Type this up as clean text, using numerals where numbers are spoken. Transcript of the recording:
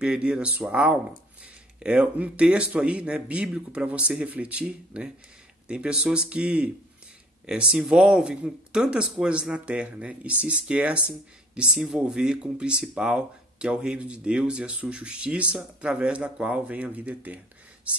Perder a sua alma? É um texto aí, né, bíblico para você refletir, né? Tem pessoas que se envolvem com tantas coisas na terra, né, e se esquecem de se envolver com o principal, que é o reino de Deus e a sua justiça, através da qual vem a vida eterna.